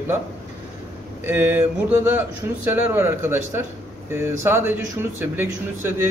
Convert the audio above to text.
Burada da şunutseler var arkadaşlar. Sadece şunutse, Black Şunutse diye.